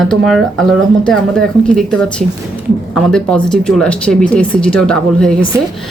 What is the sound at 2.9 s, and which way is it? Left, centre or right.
Speech, centre.